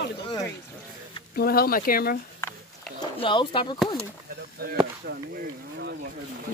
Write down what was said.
You want to hold my camera? No, stop recording.